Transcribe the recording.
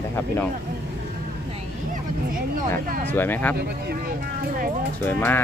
นะครับพี่น้อง ครับสวยไหมครับ สวยมาก